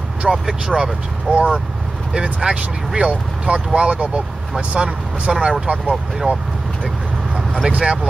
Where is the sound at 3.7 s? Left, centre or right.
Right.